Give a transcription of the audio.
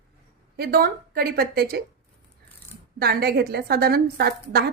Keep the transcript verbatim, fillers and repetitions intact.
हे दोन कढीपत्त्याचे दांड्या घेतल्या, साधारण सात दहा.